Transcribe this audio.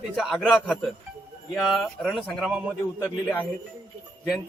त्याच्या आग्रहाखातर या रणसंग्रामामध्ये उतरलेले आहेत. जनते.